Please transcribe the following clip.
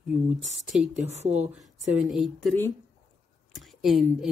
You would take the 4783 and